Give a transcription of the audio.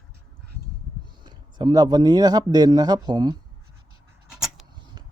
สำหรับวันนี้นะครับเด่นนะครับผม